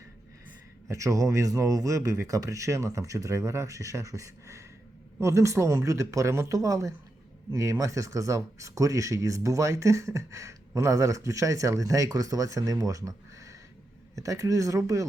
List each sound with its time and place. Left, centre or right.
0.9 s speech: right